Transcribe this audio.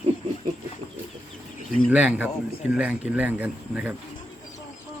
กินแรงครับ กินแรงกินแรงกันนะครับ